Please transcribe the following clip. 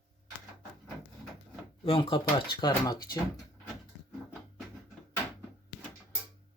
Ön kapağı çıkarmak için.